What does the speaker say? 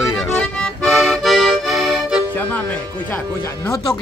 Llámame, escucha, escucha, no toques.